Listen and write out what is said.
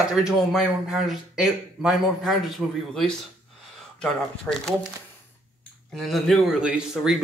The original Mighty Morphin Power Rangers movie release, which I thought was pretty cool. And then the new release, the reboot.